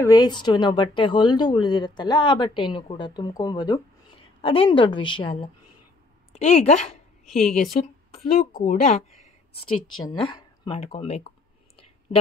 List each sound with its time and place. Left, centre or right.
0.0 s speech: centre
7.2 s a woman's voice: centre
7.7 s speech: left
9.6 s speech: left
10.0 s speech: centre